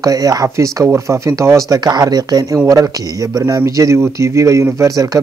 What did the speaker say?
Ee xafiiska warfaafinta hoosta ka xariiqeen in wararkii iyo barnaamijyadii uu TV-ga Universal ka.